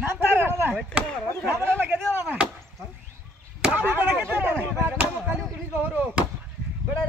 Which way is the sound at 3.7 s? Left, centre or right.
Right.